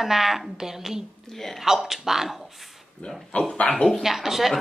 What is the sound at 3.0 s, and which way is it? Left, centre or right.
Speech, left.